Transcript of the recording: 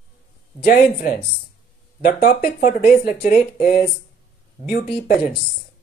Jai Hind friends. The topic for today's lecturette is beauty pageants.